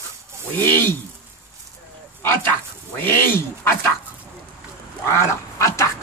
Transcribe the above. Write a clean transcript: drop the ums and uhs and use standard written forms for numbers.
Oui. Attaque. Oui. Attaque. Voilà. Attaque.